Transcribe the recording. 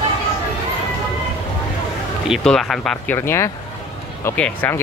Itu lahan parkirnya. Oke, sekarang.